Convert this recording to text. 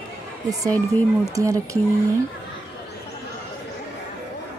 इस साइड भी मूर्तियाँ रखी हुई हैं।